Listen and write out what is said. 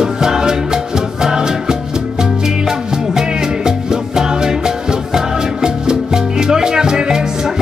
Lo saben, lo saben. Y las mujeres lo saben, lo saben. Y doña Teresa.